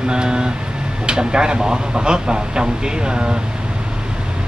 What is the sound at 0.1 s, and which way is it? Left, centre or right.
Speech, right.